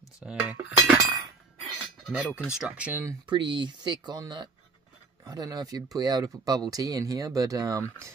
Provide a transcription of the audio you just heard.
So, metal construction, pretty thick on that. I don't know if you'd be able to put bubble tea in here, but